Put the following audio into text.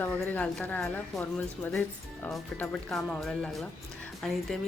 वगैरे घालताना आला, फॉर्मल्समध्येच फटाफट काम आवरायला लागला. आणि इथे मी.